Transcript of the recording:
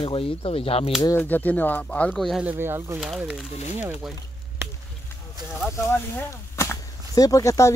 Guayito, ya mire, ya tiene algo, ya se le ve algo ya de leña, ve, güey. Aunque se va a acabar ligero. Sí, porque está